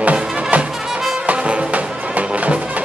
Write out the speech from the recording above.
(no speech)